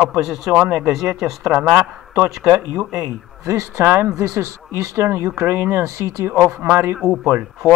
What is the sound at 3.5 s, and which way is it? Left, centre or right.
Speech, right.